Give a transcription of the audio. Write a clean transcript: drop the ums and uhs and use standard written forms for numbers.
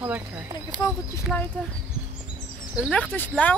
Lekker. Lekker vogeltjes fluiten. De lucht is blauw.